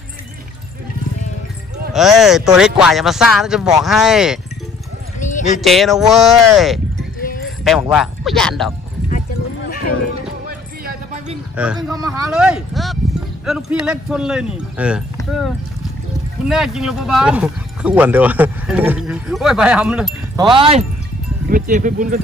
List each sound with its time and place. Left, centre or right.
2.0 s speech: centre
5.2 s horse: left
5.6 s speech: centre
10.4 s a sound: right
11.5 s speech: centre
15.1 s a sound: centre
16.4 s speech: centre
20.4 s speech: centre